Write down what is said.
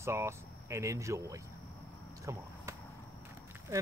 Sauce and enjoy. Come on. And